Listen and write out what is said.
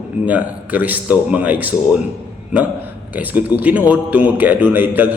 Nga Kristo, mga igsuon, no? Kay hisgot kog tinuod tungod kay adunay.